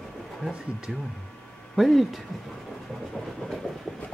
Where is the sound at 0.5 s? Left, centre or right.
Centre.